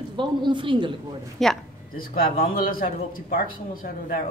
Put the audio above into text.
Woononvriendelijk worden. Ja. Dus qua wandelen zouden we op die parkzone zouden we daar